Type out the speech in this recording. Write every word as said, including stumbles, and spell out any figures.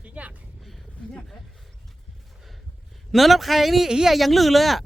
เนินรับแขกนี่เฮียยังลื่นเลยอะ